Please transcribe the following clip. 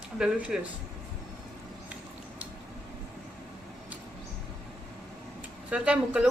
Delicious. సొరకాయ ముక్కలు.